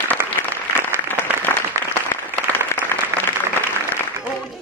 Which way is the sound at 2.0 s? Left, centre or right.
Left.